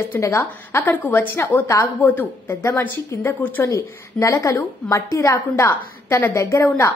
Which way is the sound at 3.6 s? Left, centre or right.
Left.